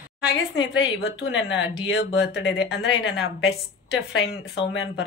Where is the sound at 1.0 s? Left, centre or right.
Left.